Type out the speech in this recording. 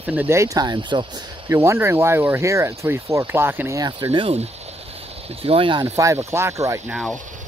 In the daytime. So if you're wondering why we're here at 3, 4 o'clock in the afternoon, it's going on 5 o'clock right now.